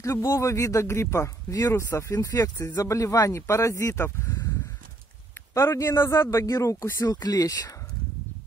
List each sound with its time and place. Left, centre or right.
0.0 s speech: left
5.5 s speech: left